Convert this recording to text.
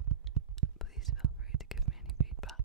Please feel free to give me any feedback.